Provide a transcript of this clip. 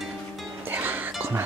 ではこの